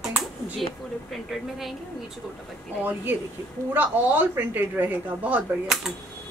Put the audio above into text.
जी। ये पूरे प्रिंटेड में रहेंगे और नीचे गोटा पत्ती। और ये देखिए पूरा ऑल प्रिंटेड रहेगा। बहुत बढ़िया जी।